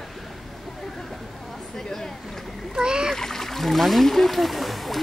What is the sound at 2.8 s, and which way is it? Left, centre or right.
Speech, centre.